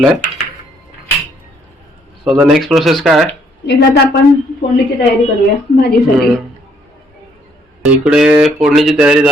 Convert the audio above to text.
So आता next process काय? इकडे आता आपण फोडणीची तयारी करूया भाजीसाठी. इकडे फोडणीची तयारी.